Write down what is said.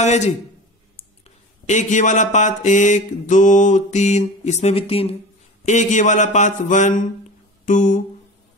गए जी। एक ये वाला पाथ 1 2 3, इसमें भी 3 है। एक ये वाला पाथ 1 2।